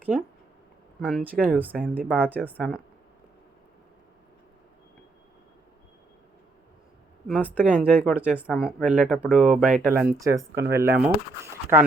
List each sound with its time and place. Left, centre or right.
1.0 s speech: centre
2.0 s speech: centre
7.3 s speech: centre
10.5 s speech: right
10.8 s speech: centre